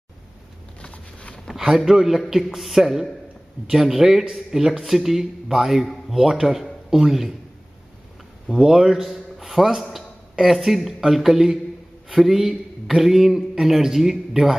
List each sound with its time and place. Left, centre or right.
0.7 s a sound: left
1.5 s a man's voice: centre
8.5 s a man's voice: centre